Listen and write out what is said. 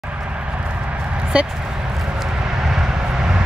Sit.